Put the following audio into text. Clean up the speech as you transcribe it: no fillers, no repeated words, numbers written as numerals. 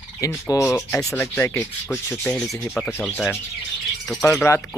इनको ऐसा लगता है कि कुछ पहले से ही पता चलता है। तो कल रात को।